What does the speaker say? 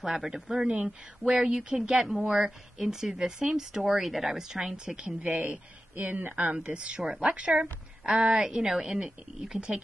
Collaborative Learning, where you can get more into the same story that I was trying to convey in this short lecture. And you can take